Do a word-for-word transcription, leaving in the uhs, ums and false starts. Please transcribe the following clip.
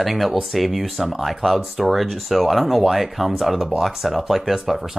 That will save you some iCloud storage. So I don't know why it comes out of the box set up like this, but for some